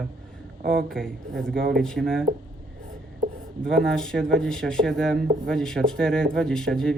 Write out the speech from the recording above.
Ok, let's go, lecimy. 12, 27, 24, 29.